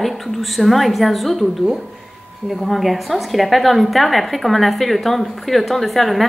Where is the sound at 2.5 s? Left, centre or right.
Centre.